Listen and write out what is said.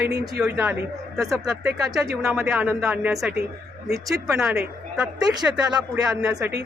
बहिणींची योजना आली, तसं प्रत्येकाच्या जीवनामध्ये आनंद आणण्यासाठी निश्चितपणाने प्रत्येक क्षेत्राला पुढे आणण्यासाठी.